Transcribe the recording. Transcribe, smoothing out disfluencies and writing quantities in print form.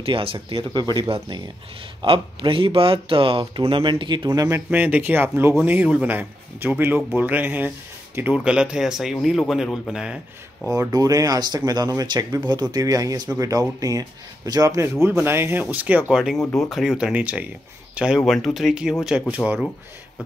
आ सकती है, तो कोई बड़ी बात नहीं है। अब रही बात टूर्नामेंट की, टूर्नामेंट में देखिए आप लोगों ने ही रूल बनाए, जो भी लोग बोल रहे हैं कि डोर गलत है या सही, उन्हीं लोगों ने रूल बनाया है। और डोरें आज तक मैदानों में चेक भी बहुत होती हुई आई हैं, इसमें कोई डाउट नहीं है। तो जो आपने रूल बनाए हैं उसके अकॉर्डिंग वो डोर खड़ी उतरनी चाहिए, चाहे वो 1 2 3 की हो चाहे कुछ और हो।